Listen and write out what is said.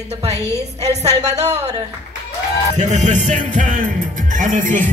País, El Salvador. Que representan a nuestros